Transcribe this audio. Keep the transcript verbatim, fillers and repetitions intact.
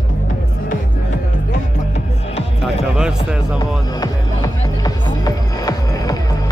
Taka vrsta je za vodo, glej no.